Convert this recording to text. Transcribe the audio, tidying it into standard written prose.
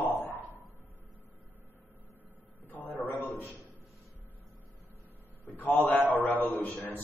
Call that? We call that a revolution. We call that a revolution. And